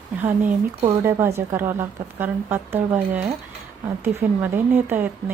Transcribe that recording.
हा नेहमी कोरड्या भाज्या कराव्या लागतात, कारण पातळ भाज्या टिफिनमध्ये नेता येत नाही.